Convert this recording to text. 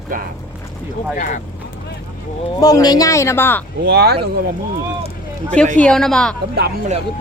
กาบ บงใหญ่ๆนะบ่ โอ้ยต้องมามือ เขียวๆนะบ่ ดำๆเลยคือ